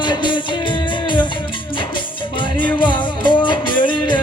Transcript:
મારી વાંખો ભેળી.